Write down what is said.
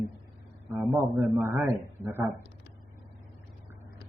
มอบเงินมาให้นะครับ